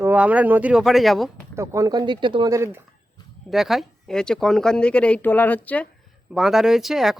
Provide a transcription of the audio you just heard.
তো আমরা নদীর ওপারে যাব। তো কনকন দিকটা তোমাদের দেখাই। এ হচ্ছে কনকন দিকের এই ট্রলার হচ্ছে বাঁধা রয়েছে। এখন।